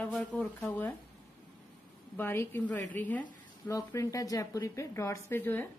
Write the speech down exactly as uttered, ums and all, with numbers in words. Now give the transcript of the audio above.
Work हो रखा हुआ है, बारीक एम्ब्रॉयडरी है, ब्लॉक प्रिंट है जयपुरी पे, डॉट्स पे जो है।